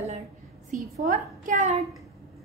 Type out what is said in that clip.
C for cat.